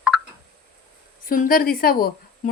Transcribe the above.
सुंदर दिसावं.